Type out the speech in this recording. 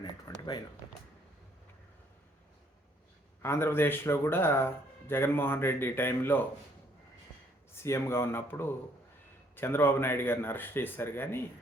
అనేటువంటి వైనం. ఆంధ్రప్రదేశ్లో కూడా జగన్మోహన్ రెడ్డి టైంలో సీఎంగా ఉన్నప్పుడు చంద్రబాబు నాయుడు గారిని అరెస్ట్ చేశారు. కానీ